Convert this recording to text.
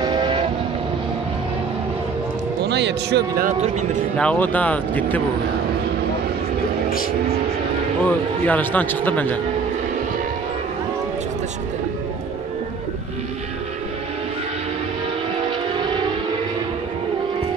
Ona yetişiyor bile ha, dur bindirecek. Ya o da gitti bu ya. O yarıştan çıktı bence. Çıktı çıktı.